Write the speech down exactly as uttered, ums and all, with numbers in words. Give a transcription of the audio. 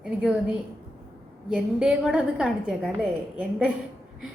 എനിക്ക് തോന്നി എന്റെയും കൂടെ ഒന്ന് കാണിച്ചേക്കാം അല്ലേ. എന്റെ.